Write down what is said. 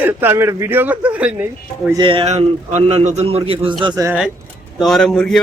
তো আমি একটা ভিডিও করতে পারি নাই। ওই যে এখন অন্য নতুন মুরগি খুঁজতেছে, হ্যাঁ, তো ওরা মুরগি।